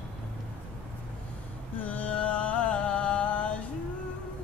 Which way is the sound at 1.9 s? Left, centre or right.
Left.